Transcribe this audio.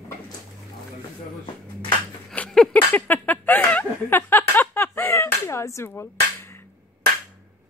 Ja se volim.